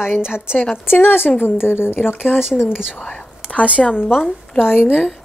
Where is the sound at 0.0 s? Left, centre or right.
Centre.